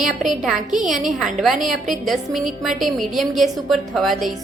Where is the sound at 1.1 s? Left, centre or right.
Centre.